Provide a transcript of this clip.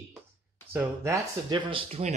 So that's the difference between